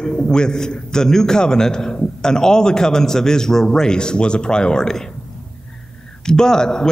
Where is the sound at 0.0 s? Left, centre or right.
Left.